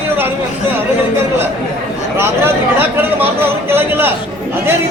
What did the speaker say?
ಅರಣ್ಯ ಅಧಿಕಾರಿಗಳ ರಾತ್ರಿ ಗಿಡ ಕಡಿದು ಮಾತ್ರ ಅವ್ರು ಕೇಳಂಗಿಲ್ಲ. ಅದೇ ರೀತಿ.